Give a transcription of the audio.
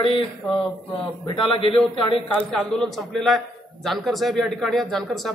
भेटायला गेले होते आणि काल ते आंदोलन संपलेलं आहे. जानकर साहेब या ठिकाणी आहेत. जानकर साहेब.